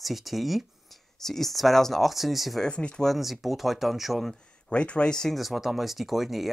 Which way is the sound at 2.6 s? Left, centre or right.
Left.